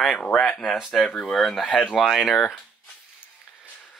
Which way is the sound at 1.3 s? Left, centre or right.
Centre.